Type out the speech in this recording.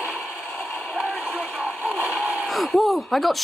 Whoa, I got